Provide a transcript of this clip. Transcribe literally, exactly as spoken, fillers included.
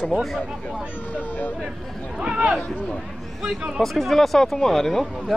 Frumos. Pas că de la satul mare, nu? Da.